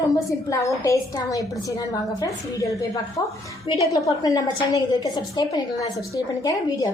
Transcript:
ரொம்ப சிம்பிளாகவும் டேஸ்ட்டாகவும் எப்படி செய்யலாம்னு வாங்க ஃப்ரெண்ட்ஸ், வீடியோவில் போய் பார்ப்போம். வீடியோக்குள்ளே போகிற நம்ம சேனல் இது வரைக்கும் சப்ஸ்கிரைப் பண்ணிக்கலாம், சப்ஸ்கிரைப் பண்ணிக்காங்க. வீடியோ.